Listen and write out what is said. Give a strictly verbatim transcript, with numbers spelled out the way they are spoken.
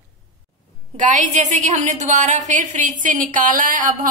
Guys जैसे कि हमने दोबारा फिर फ्रिज से निकाला है, अब हम।